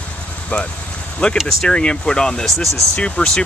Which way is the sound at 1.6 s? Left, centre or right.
Centre.